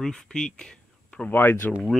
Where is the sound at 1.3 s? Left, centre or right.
Left.